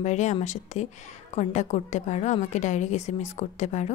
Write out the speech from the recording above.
আমার সাথে কন্ট্যাক্ট করতে পারো, আমাকে ডাইরেক্ট SMS করতে পারো।